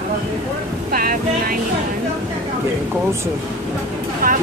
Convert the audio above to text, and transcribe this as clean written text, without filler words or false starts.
591. Getting closer.